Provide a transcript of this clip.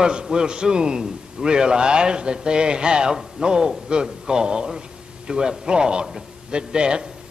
Will soon realize that they have no good cause to applaud the death.